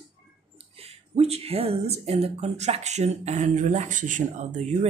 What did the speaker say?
which helps in the contraction and relaxation of the